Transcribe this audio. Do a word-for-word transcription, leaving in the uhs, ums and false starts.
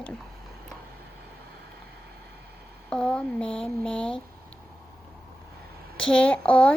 O M M K O.